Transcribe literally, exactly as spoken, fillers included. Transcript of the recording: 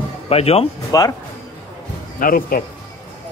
Пойдем в бар на rooftop.